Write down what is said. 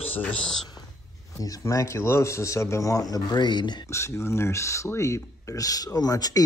These maculosus I've been wanting to breed. See, when they're asleep, they're so much